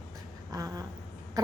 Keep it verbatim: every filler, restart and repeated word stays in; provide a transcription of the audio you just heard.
อ่า